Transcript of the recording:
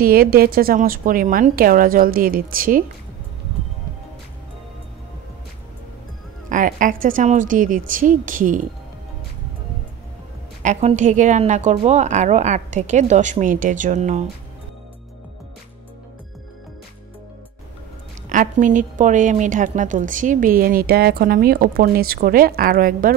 দিয়ে 1.5 চা চামচ পরিমাণ কেওড়া জল দিয়ে দিচ্ছি আর 1 চা চামচ দিয়ে দিচ্ছি ঘি। এখন ঢেকে রান্না করব আরও 8 থেকে 10 মিনিটের জন্য। 8 মিনিট পরে আমি ঢাকনা তুলছি। বিরিয়ানিটা এখন আমি ওপর নিচ করে আরও একবার